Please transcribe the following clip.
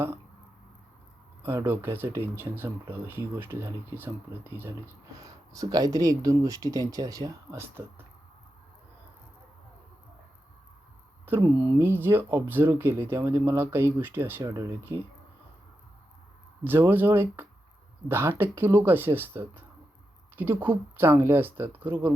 डोक्याचं tension संपलं, ही गोष्ट झाली की संपलं, ती झाली, असं काहीतरी एक दोन गोष्टी त्यांच्या अशा असतात. तर मी जे ऑब्झर्व केले त्यामध्ये मला काही गोष्टी अशा आढळल्या की जवळजवळ एक 10% लोक असे असतात की ते खूप चांगले असतात खरोखर.